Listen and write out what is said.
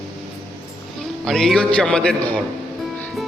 আর এই হচ্ছে আমাদের ঘর।